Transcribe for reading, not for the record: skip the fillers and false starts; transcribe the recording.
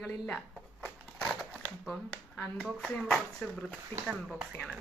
കളില്ല. അപ്പം അൺബോക്സ് ചെയ്യുമ്പോൾ കുറച്ച് വൃത്തിക്ക് അൺബോക്സ് ചെയ്യണമല്ലോ.